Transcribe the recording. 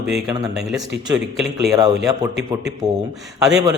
ഉപയോഗിക്കണമെന്നുണ്ടെങ്കിൽ stitch ഒരിക്കലും clear ആവില്ല, പൊട്ടി പൊട്ടി പോവും. അതേപോലെ.